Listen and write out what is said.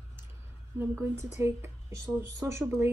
And I'm going to take Social Blade.